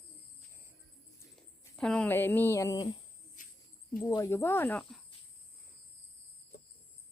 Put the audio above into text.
ทางน้องเหลมีอัน บัวอยู่บ่เนาะ